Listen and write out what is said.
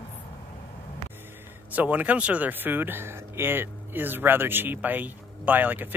So when it comes to their food, it is rather cheap. I buy like a